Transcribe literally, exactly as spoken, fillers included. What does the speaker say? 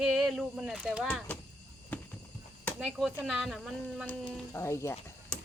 รูปมันน่ะแต่ว่า ในโฆษณาน่ะ มันมัน เอาอีกอะ